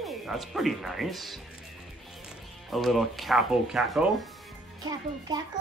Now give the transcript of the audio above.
That's pretty nice. A little Kaapo Kakko. Kaapo Kakko.